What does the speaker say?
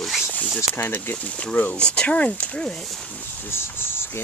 He's just kind of getting through. He's tearing through it. He's just scanning.